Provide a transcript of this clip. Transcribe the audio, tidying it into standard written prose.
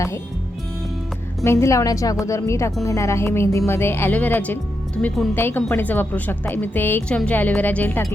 आहे. मेहंदी लावण्याच्या अगोदर मी टाकून घेणार आहे मेहंदीमध्ये aloe vera gel. तुम्ही कोणत्याही कंपनीचं वापरू शकता. मी ते 1 चमचा aloe vera gel टाकले.